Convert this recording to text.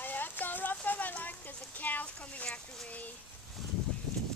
I have to run for my life because the cow's coming after me.